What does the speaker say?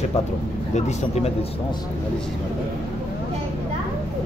Pas trop. De 10 cm de distance, allez-y, madame.